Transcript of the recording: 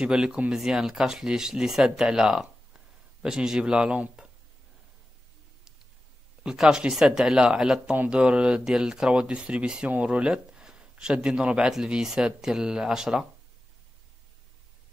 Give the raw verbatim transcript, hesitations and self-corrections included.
يبان لكم مزيان ال cache اللي اللي ساد على، باش نجيب la lampe، ال cache اللي ساد على على ال tendeur ديال ال courroie distribution roulette، شادين ربعة الفيسات ديال عشرة.